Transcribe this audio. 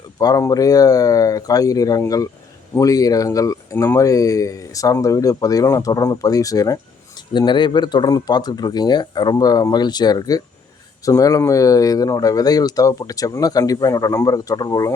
பாரம்பரிய காய்கறி ரகங்கள், மூலிகை ரகங்கள், இந்த மாதிரி சார்ந்த வீடியோ பதிவுகளை நான் தொடர்ந்து பதிவு செய்கிறேன். இது நிறைய பேர் தொடர்ந்து பார்த்துட்டு இருக்கீங்க, ரொம்ப மகிழ்ச்சியாக இருக்குது. ஸோ மேலும் இதனோட விதைகள் தேவைப்பட்டுச்சு அப்படின்னா கண்டிப்பாக என்னோடய நம்பருக்கு தொடர்பு கொள்ளுங்கள்.